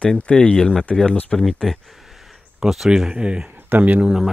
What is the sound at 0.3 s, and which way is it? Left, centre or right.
Speech, left.